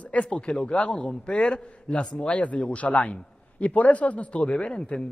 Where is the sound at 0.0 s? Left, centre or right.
Left.